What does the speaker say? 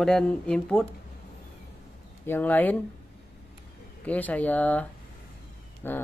Kemudian input yang lain. Oke, saya, nah.